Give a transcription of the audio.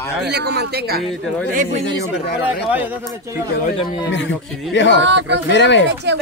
Dile con manteca. Sí, te doy de Es buenísimo. Sí, te doy de mi minoxidil. Viejo, míreme.